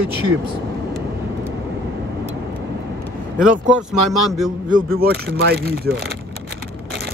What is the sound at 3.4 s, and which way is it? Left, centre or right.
Speech, centre.